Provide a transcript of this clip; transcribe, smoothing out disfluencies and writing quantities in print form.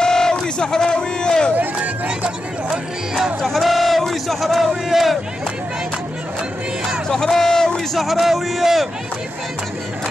صحراوية، صحراوي صحراوية، صحراوي صحراوية.